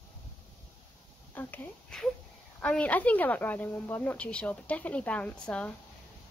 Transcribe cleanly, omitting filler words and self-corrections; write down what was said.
Okay. I mean, I think I might be riding Womble, I'm not too sure, but definitely Bouncer.